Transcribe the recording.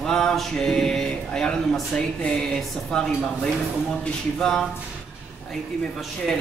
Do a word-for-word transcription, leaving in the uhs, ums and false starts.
שהיה לנו משאית ספארי עם ארבעים מקומות ישיבה, הייתי מבשל.